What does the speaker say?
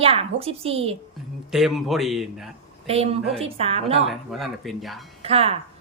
ย่าง 64 เต็มพอดีนะ เต็ม 63 เนาะ บ่ทันได้เป็นย่าง ค่ะ